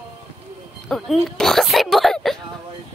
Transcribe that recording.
Impossible.